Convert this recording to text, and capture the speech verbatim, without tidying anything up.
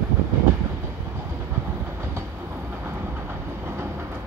(no speech)